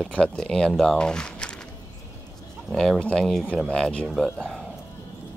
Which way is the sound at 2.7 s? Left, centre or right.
Centre.